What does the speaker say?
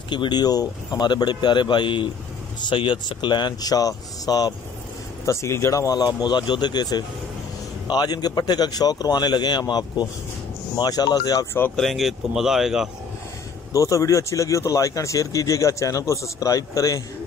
की वीडियो हमारे बड़े प्यारे भाई सैयद सकलैन शाह साहब तहसील जड़ांवाला मौजा जोधके से आज इनके पट्टे का शौक़ करवाने लगे हैं हम आपको। माशाल्लाह से आप शौक़ करेंगे तो मज़ा आएगा। दोस्तों वीडियो अच्छी लगी हो तो like and share कीजिएगा, चैनल को सब्सक्राइब करें।